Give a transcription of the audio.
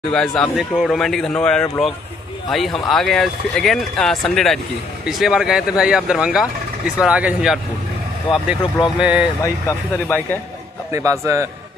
तो गाइस आप देख रहे हो रोमांटिक धन्नो राइडर ब्लॉग। भाई हम आ गए हैं again Sunday ride की। पिछले बार गए थे भाई आप दरभंगा, इस बार आ गए झंझारपुर। तो आप देख रहे हो ब्लॉग में भाई काफ़ी सारी बाइक है अपने पास।